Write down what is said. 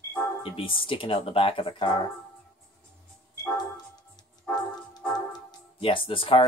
It'd be sticking out the back of the car. Yes, this car